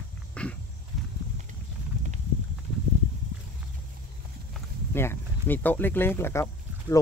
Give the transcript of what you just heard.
เนี่ยมีโต๊ะเล็กๆแล้วก็